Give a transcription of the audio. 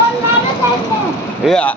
એ.